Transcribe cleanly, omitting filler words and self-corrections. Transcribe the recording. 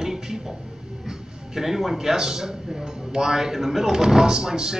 Many people. Can anyone guess why in the middle of a bustling city